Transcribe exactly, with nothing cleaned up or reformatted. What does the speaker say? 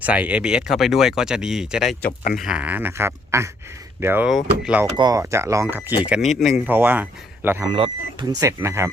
ใส่ ABS เข้าไปด้วยก็จะดีจะได้จบปัญหานะครับอ่ะเดี๋ยวเราก็จะลองขับขี่กันนิดนึง เพราะว่าเราทำรถเพิ่งเสร็จนะครับ